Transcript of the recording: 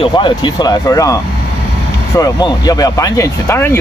有花友提出来说问要不要搬进去，当然你。